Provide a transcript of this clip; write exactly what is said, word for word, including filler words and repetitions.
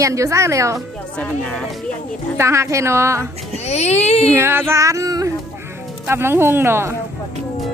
ยนอยู่ไส้แล้ว ใส่ปัญญา ต่างหักเทเนาะ อาจารย์ ตำมังหงเนาะ.